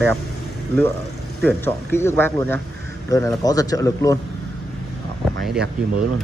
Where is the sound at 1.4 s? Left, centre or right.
Centre.